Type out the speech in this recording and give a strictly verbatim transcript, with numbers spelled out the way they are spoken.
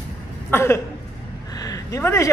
Di ba na siya?